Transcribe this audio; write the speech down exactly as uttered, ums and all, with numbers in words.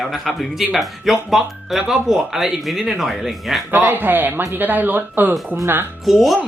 นะครับหรือจริงๆแบบยกบล็อกแล้วก็บวกอะไรอีกนิดๆหน่อยๆอะไรอย่างเงี้ย ก็ได้แถมบางทีก็ได้ลดเออคุ้มนะ คุ้ม